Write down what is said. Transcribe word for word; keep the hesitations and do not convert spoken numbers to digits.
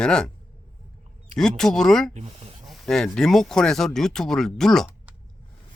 유튜브를 리모컨에서. 예, 리모컨에서 유튜브를 눌러.